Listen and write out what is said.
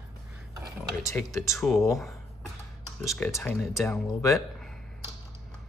We're gonna take the tool, I'm just gonna tighten it down a little bit.